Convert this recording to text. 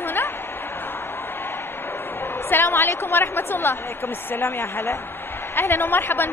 هنا. السلام عليكم ورحمة الله. عليكم السلام يا هلا. أهلا ومرحبا.